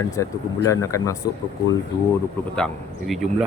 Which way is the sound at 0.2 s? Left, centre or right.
Centre.